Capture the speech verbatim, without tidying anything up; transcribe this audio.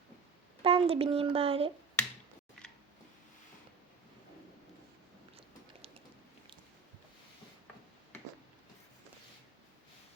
Ben de bineyim bari.